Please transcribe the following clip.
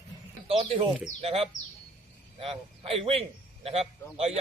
ตอนที่6นะครับ นะให้วิ่งนะครับไป